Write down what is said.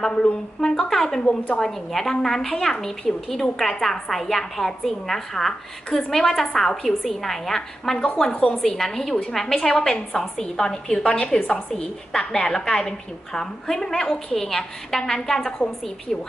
บำรุง มันก็กลายเป็นวงจรอย่างเงี้ย ดังนั้นถ้าอยากมีผิวที่ดูกระจ่างใสอย่างแท้จริงนะคะ คือไม่ว่าจะสาวผิวสีไหนอะมันก็ควรคงสีนั้นให้อยู่ใช่ไหมไม่ใช่ว่าเป็นสองสีตอนนี้ผิวตอนนี้ผิวสองสีตากแดดแล้วกลายเป็นผิวคล้ำเฮ้ยมันไม่โอเคไง ดังนั้นการจะคงสีผิว